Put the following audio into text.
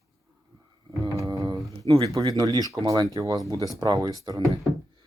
Ну, відповідно, ліжко маленьке у вас буде з правої сторони.